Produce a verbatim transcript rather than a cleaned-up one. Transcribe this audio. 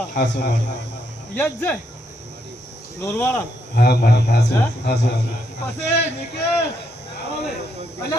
હાસુ માળી. યાદ છે લોરવાળા? હા માળી, હાસુ હાસુ. પછી નિકેશ.